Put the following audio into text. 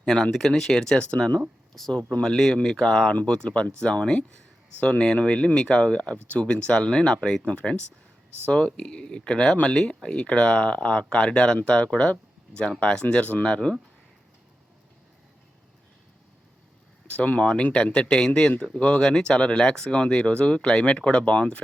నేను అందుకని షేర్ చేస్తున్నాను. సో ఇప్పుడు మళ్ళీ మీకు ఆ అనుభూతులు పంచుదామని, సో నేను వెళ్ళి మీకు అవి చూపించాలని నా ప్రయత్నం ఫ్రెండ్స్. సో ఇక్కడ మళ్ళీ ఇక్కడ ఆ కారిడార్ అంతా కూడా ప్యాసింజర్స్ ఉన్నారు. సో మార్నింగ్ 10:30 అయింది ఎందుకో కానీ చాలా రిలాక్స్గా ఉంది ఈరోజు. క్లైమేట్ కూడా బాగుంది.